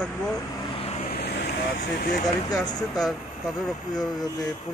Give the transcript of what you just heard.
থাকবো। আর সে যে গাড়িতে আসছে তাদের।